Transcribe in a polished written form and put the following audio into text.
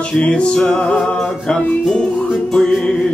Как пух и пыль.